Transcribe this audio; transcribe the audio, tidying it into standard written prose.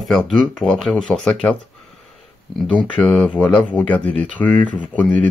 Faire deux pour après recevoir sa carte. Donc voilà, vous regardez les trucs, vous prenez les